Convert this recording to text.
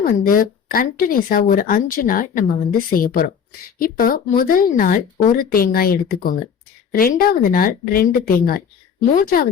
வந்து கண்டினியூஸா ஒரு 5 நாள் நம்ம வந்து செய்ய போறோம். இப்போ முதல் நாள் ஒரு தேங்காய் எடுத்துக்கோங்க. ரெண்டாவது நாள் 2 தேங்காய், மூன்றாவது